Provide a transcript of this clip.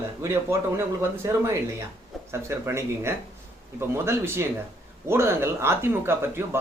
Video போட்ட உடனே உங்களுக்கு வந்து சேருமா இல்லையா? சப்ஸ்கிரைப் பண்ணிக்கிங்க. இப்போ முதல் விஷயங்க, ஊடகங்கள் அதிமுக பற்றியோ